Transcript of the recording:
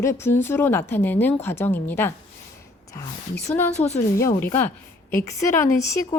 분수로 나타내는 과정입니다. 자, 이 순환소수를요, 우리가 x라는 식으로